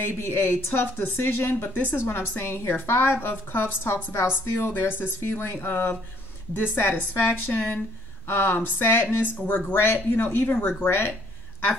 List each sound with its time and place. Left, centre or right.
0.0 s a woman's voice: left